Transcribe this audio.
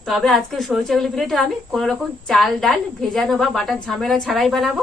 তবে আজকে সরু চাকলি পিঠেটা আমি কোনো রকম চাল ডাল ভেজানো বা বাটার ঝামেলা ছাড়াই বানাবো।